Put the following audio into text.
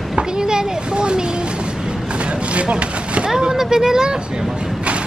Can you get it for me? I want the vanilla.